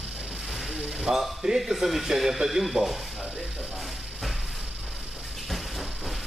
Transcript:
А третье замечание — это 1 балл. Да, третье знаю.